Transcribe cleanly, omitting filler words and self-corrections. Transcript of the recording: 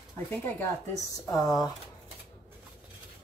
I think I got this.